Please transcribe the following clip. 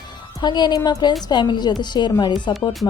ಹಾಗೆ ನಿಮ್ಮ friends, family ಜೊತೆ ಶೇರ್ ಮಾಡಿ, ಸಪೋರ್ಟ್ ಮಾಡಿ.